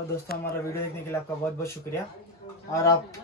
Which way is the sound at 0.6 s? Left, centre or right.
Centre.